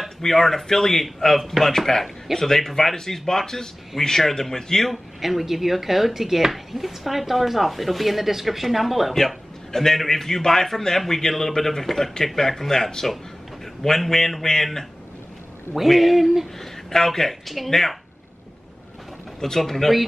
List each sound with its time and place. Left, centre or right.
0.2 s a man's voice: centre
5.2 s speech: centre
9.7 s a man's voice: centre
15.7 s speech: centre
16.5 s a man's voice: centre
19.4 s a man's voice: centre